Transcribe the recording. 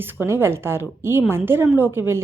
తీసుకుని వెళ్తారు. ఈ మందిరంలోకి వెళ్ళి.